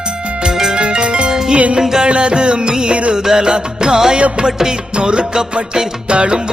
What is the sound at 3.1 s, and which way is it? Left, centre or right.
Music, centre.